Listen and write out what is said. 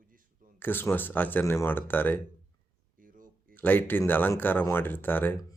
Christmas ಆಚರಣೆ ಮಾಡುತ್ತಾರೆ. ಲೈಟಿಂದ ಅಲಂಕಾರ ಮಾಡಿರ್ತಾರೆ.